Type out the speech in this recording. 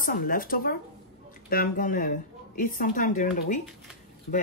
Some leftover that I'm gonna eat sometime during the week. But